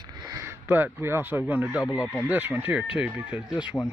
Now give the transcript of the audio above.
But we also going to double up on this one here too, because this one